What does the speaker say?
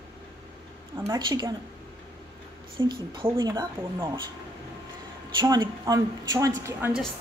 I'm actually going to, thinking pulling it up or not. I'm just